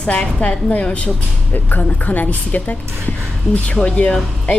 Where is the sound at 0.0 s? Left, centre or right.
Left.